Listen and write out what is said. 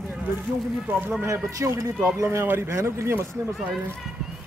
लड़कियों के लिए प्रॉब्लम है, बच्चियों के लिए प्रॉब्लम है, हमारी बहनों के लिए मसले मसाइल हैं।